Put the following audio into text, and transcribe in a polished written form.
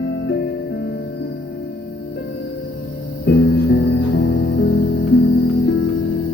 (no speech)